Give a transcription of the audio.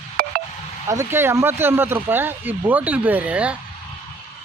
ಅದಕ್ಕೆ 80 80 ರೂಪಾಯಿ. ಈ ಬೋಟಿಗೆ ಬೇರೆ.